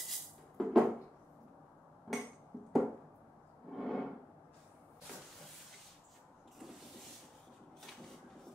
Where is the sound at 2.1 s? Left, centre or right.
Centre.